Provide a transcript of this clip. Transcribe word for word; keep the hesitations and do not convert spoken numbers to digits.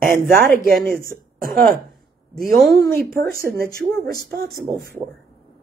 And that, again, is uh, the only person that you are responsible for.